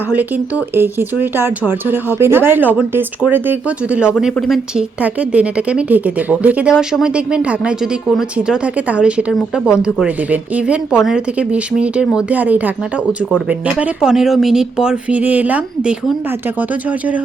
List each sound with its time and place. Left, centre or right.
0.1 s speech: centre